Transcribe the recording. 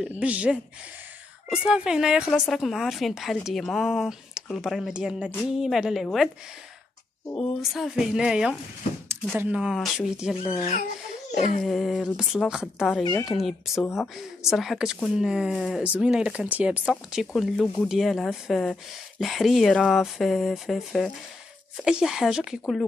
بالجهد. وصافي هنايا خلاص راكم عارفين بحال ديما البريمه ديالنا ديما على العواد. وصافي هنايا درنا شوية ديال البصله الخضاريه كنيبسوها، صراحة كتكون زوينة الا كانت يابسة، تيكون le goût ديالها في الحريره، في اي حاجة كيكون.